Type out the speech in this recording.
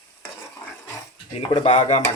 దీన్ని కూడా బాగా.